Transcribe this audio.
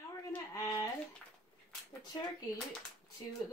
Now we're going to add the turkey to the